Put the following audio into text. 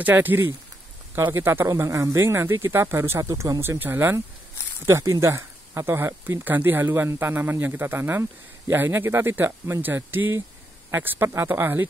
Percaya diri. Kalau kita terombang-ambing, nanti kita baru 1-2 musim jalan sudah pindah atau ganti haluan tanaman yang kita tanam, ya akhirnya kita tidak menjadi expert atau ahli.